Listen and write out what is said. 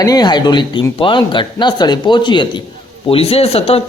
Hydraulic team પણ ઘટના સ્થળે પહોંચી હતી. પોલીસે સતર્ક.